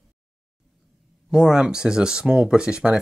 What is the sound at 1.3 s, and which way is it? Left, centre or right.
Speech, centre.